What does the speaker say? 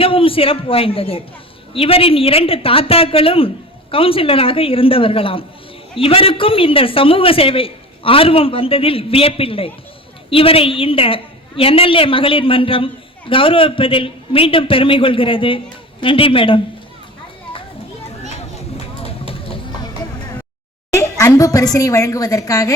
மிகவும் சிறப்பு வாய்ந்தது. இவரின் 2 தாத்தாக்களும் கவுன்சிலராக இருந்தவர்களாம். இவருக்கும் இந்த சமூக சேவை ஆர்வம் வந்ததில் வியப்பில்லை. இவரை இந்த NLA மகளிர் மன்றம் கௌரவிப்பதில் மீண்டும் பெருமை கொள்கிறது. நன்றி மேடம். அன்பு பரிசினை வழங்குவதற்காக.